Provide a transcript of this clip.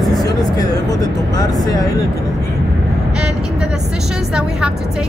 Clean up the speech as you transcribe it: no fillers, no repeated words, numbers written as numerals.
Decisiones que debemos de tomar, sea Él el que nos guíe. And in the decisions that we have to take,